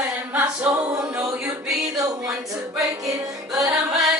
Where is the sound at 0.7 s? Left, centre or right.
Right.